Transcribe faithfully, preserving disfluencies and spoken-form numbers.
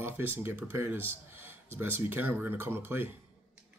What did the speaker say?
Office and get prepared as, as best we can. We're gonna come to play.